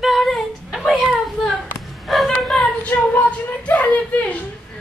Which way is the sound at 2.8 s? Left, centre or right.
Centre.